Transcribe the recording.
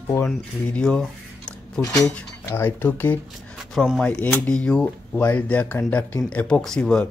Phone video footage. I took it from my ADU while they are conducting epoxy work.